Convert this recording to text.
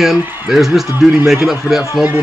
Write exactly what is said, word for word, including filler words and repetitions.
There's Mister Duty making up for that fumble.